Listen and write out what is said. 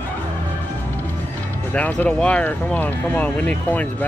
We're down to the wire. Come on, come on. We need coins back.